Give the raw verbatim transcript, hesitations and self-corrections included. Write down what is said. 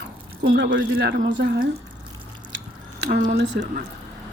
কুমড়া বড়ি দিলে আরও মজা হয়, আমার মনে ছিল না।